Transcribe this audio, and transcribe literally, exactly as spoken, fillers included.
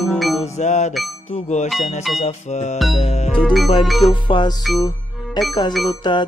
Luluzada, tu gosta nessa safada. Todo baile que eu faço é casa lotada.